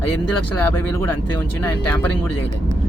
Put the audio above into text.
ఆ 8,50,000 కూడా అంతే ఉంచిండు, ఆయన ట్యాంపరింగ్ కూడా చేయలేదు.